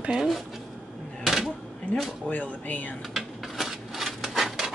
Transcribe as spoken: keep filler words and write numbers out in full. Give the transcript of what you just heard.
Pan? No, I never oil the pan.